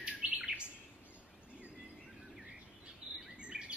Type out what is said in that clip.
(no speech)